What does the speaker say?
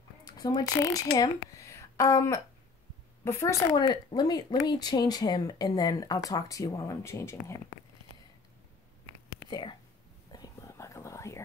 So I'm going to change him. But first I want to, let me change him, and then I'll talk to you while I'm changing him. There. Let me move him up a little here.